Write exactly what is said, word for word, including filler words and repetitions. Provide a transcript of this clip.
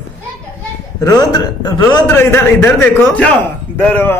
रुद्र रुद्र इधर इधर देखो। क्या? दरवा।